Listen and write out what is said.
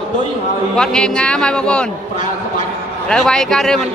គាត់ងេមងាមហើយបងប្អូនឥឡូវវាយកើតឬមិន។